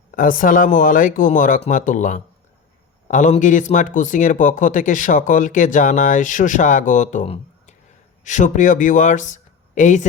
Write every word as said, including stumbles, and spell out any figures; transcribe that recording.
আসসালামু আলাইকুম রহমাতুল্লাহ। আলমগীর স্মার্ট কোচিংয়ের পক্ষ থেকে সকলকে জানায় সুস্বাগতম। সুপ্রিয় ভিউয়ার্স, এইচ।